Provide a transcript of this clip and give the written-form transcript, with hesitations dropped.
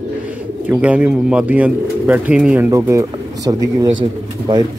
क्योंकि अभी मादियाँ बैठी नहीं अंडों पे सर्दी की वजह से बाहर।